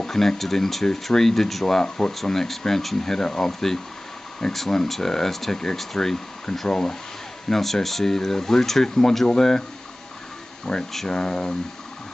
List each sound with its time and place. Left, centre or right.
0.0 s speech: centre
5.9 s speech: centre
10.6 s speech: centre